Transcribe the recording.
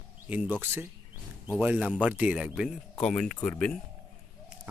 ইনবক্সে mobile number দিয়ে রাখবেন, কমেন্ট করবেন।